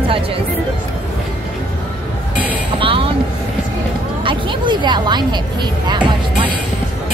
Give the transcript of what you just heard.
Touches. Come on. I can't believe that line hit paid that much money.